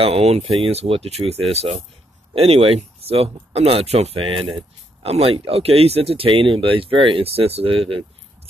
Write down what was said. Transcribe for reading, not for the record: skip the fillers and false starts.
Our own opinions of what the truth is. So anyway, so I'm not a Trump fan, and I'm like, okay, he's entertaining, but he's very insensitive, and